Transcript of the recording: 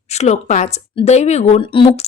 श्लोक 5. दैवी गुण मुक्त.